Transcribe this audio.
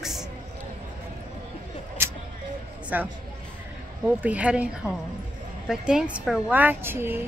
So we'll be heading home. But thanks for watching.